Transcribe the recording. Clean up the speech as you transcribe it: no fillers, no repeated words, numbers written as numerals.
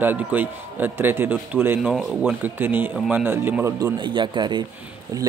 Daal di koy traité de tous les noms, woon ko que ni man li ma la doon yaakaaree.